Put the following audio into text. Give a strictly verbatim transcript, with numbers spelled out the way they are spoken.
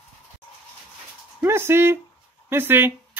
Missy! Missy!